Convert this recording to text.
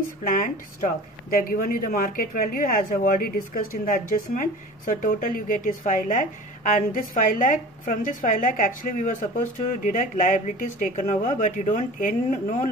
Plant stock. They have given you the market value as I've already discussed in the adjustment. So total you get is 5 lakh, and this 5 lakh, from this 5 lakh actually we were supposed to deduct liabilities taken over, but you don't, no.